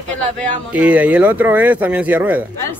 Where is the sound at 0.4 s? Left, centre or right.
Centre.